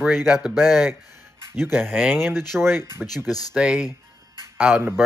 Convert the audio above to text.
Bread, you got the bag. You can hang in Detroit, but you can stay out in the